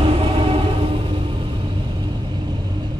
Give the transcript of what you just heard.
(no speech)